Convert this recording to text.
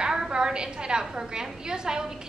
Our Bard Inside Out program, USI will be